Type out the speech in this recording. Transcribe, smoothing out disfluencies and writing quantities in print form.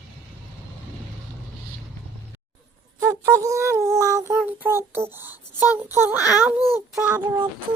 पपरी आणला गणपती, शंकर आणि पार्वती.